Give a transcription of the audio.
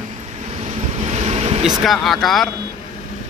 इसका आकार।